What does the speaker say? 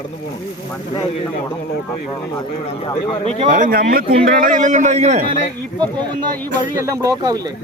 നമ്മള് കുണ്ടനാട് ജില്ലയിലുണ്ടായിരിക്കണേ. ഇപ്പൊ പോകുന്ന ഈ വഴിയെല്ലാം ബ്ലോക്ക് ആവില്ലേ?